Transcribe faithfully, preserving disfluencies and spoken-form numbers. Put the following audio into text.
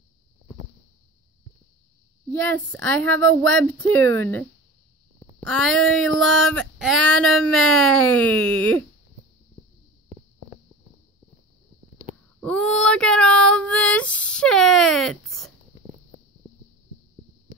Yes, I have a webtoon. I love anime. Look at all this shit.